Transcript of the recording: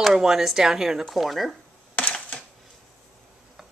One is down here in the corner.